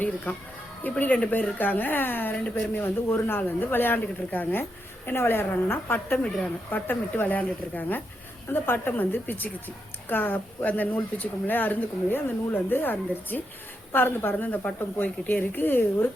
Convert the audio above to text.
இருக்கான். இப்படி ரெண்டு பேர் இருக்காங்க. ரெண்டு பேருமே வந்து ஒரு நாள் வந்து விளையாண்டுக்கிட்டு இருக்காங்க. என்ன விளையாடுறாங்கன்னா பட்டம் விடுறாங்க. பட்டம் விட்டு விளையாண்டுட்டு இருக்காங்க. அந்த பட்டம் வந்து பிச்சுக்குச்சு. அந்த நூல் பிச்சுக்கும்ல அருந்துக்கும்லே அந்த நூல் வந்து அருந்துருச்சு. பறந்து பறந்து அந்த பட்டம் போய்கிட்டே இருக்கு. ஒரு